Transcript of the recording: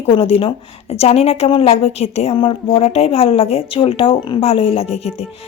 কোনোদিনও, জানি না কেমন লাগবে খেতে। আমার বড়াটাই ভালো লাগে, ঝোলটাও ভালোই লাগে খেতে।